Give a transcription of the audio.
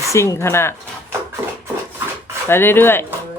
ซิ่งขนาด ไปเรื่อยๆ